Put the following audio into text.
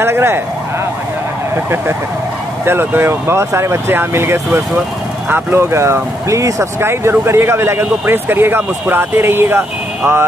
लग रहा है? चलो, तो बहुत सारे बच्चे यहाँ मिल गए सुबह सुबह। आप लोग प्लीज़ सब्सक्राइब जरूर करिएगा, बेल आइकन को प्रेस करिएगा, मुस्कुराते रहिएगा। और।